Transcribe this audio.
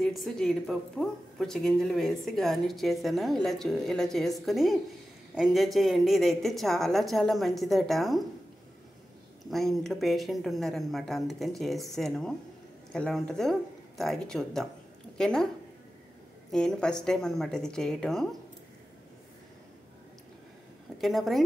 Seeds, జీడిపప్పు, పుచ్చగింజలు వేసి garnish చేశాను. ఇలా చేసుకుని ఎంజాయ్ చేయండి. ఇదైతే చాలా చాలా మంచిదట. మా ఇంట్లో పేషెంట్ ఉన్నారనమాట, అందుకని చేసాను. ఎలా ఉంటుందో తాగి చూద్దాం, ఓకేనా? నేను ఫస్ట్ టైం అనమాట ఇది చేయటం, ఓకేనా ఫ్రెండ్స్?